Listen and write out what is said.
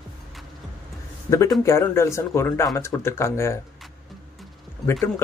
இந்த பெட்ரூம் கேரன் டெல்சன் ஒரு விண்டோ அமைச்சு கொடுத்துருக்காங்க. பெட்ரூம்.